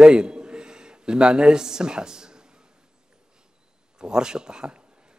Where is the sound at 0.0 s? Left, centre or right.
Right.